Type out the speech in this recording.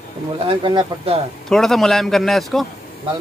तो मुलायम करना पड़ता है, थोड़ा सा मुलायम करना है इसको।